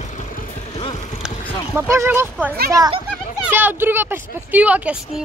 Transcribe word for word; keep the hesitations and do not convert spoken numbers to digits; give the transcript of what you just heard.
Ма Боже Господ, сега, сега од друга перспектива ќе снимам.